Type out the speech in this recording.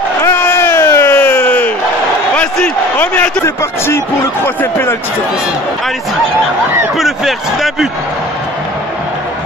Hey, vas-y, on met un deux. C'est parti pour le troisième penalty cette fois-ci. Allez-y, on peut le faire, c'est un but.